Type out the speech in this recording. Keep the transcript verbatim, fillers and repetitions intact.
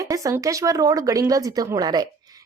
Sankeshwar road, Gadhinglaj इथं होणार आहे.